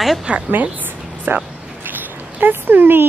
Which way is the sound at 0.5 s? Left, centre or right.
Right.